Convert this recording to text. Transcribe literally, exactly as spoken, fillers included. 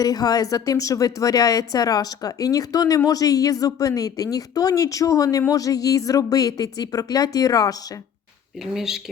Спостерігає за тим, що витворяє ця рашка, і ніхто не може її зупинити, ніхто нічого не може їй зробити, цій проклятій раші. Пельмешки.